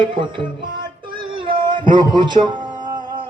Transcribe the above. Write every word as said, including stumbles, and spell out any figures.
పోతుంది. నువ్వు కూర్చో.